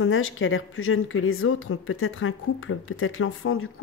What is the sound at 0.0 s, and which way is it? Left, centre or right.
A woman's voice, left.